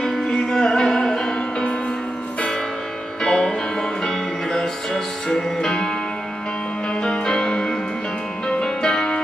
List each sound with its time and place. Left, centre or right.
0.0 s music: centre
3.2 s music: centre
6.9 s music: left